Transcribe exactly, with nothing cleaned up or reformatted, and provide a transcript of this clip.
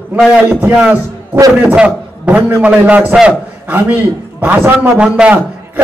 नयाँ इतिहास कोर्नेछ भन्ने मलाई लाग्छ। हामी भाषणमा भन्दा।